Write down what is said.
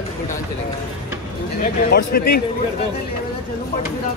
भूटान चलेंगे। और स्पीति?